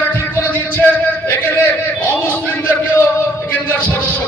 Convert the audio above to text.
ঠিক করে দিচ্ছে, এখানে অমুসলিমদেরকেও এখানকার সদস্য।